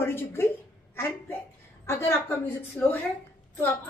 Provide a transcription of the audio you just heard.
Body झुक गई and back. अगर आपका म्यूजिक स्लो है तो आप।